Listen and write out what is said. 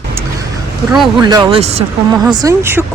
Прогулялися по магазинчику.